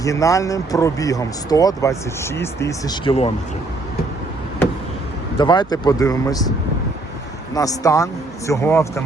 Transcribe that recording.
Оригінальним пробігом 126 тисяч кілометрів. Давайте подивимось на стан цього автомобіля.